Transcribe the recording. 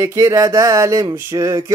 Zikir edelim şükür.